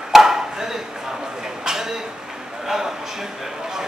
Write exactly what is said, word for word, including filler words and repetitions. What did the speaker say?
בסדר? בסדר?